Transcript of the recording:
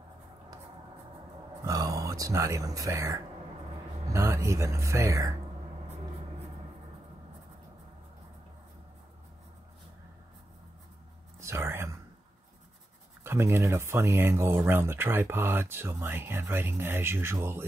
Oh, it's not even fair. Not even fair. Sorry, I'm coming in at a funny angle around the tripod, so my handwriting, as usual,